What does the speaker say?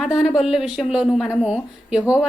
సమాధాన బలుల విషయంలోనూ మనము యెహోవా.